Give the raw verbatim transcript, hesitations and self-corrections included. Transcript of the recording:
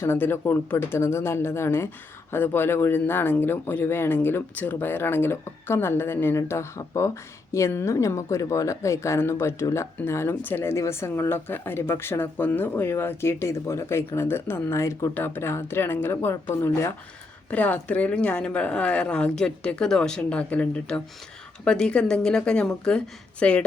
ഭക്ഷണത്തിലൊക്കെ ഉൾപ്പെടുത്തുന്നത് നല്ലതാണ്. അതുപോലെ ഉഴുന്നാണെങ്കിലും ഉലുവയാണെങ്കിലും ചെറുപയറാണെങ്കിലും ഒക്കെ നല്ലത് തന്നെയാണ് കേട്ടോ. അപ്പോൾ എന്നും നമുക്കൊരുപോലെ കഴിക്കാനൊന്നും പറ്റില്ല. എന്നാലും ചില ദിവസങ്ങളിലൊക്കെ അരിഭക്ഷണമൊക്കെ ഒന്ന് ഒഴിവാക്കിയിട്ട് ഇതുപോലെ കഴിക്കണത് നന്നായിരിക്കും കേട്ടോ. അപ്പോൾ രാത്രിയാണെങ്കിലും കുഴപ്പമൊന്നുമില്ല. അപ്പോൾ രാത്രിയിലും ഞാൻ റാഗി ഒറ്റയ്ക്ക് ദോശ ഉണ്ടാക്കലുണ്ട് കേട്ടോ. അപ്പോൾ അതിലേക്ക് എന്തെങ്കിലുമൊക്കെ നമുക്ക് സൈഡ്.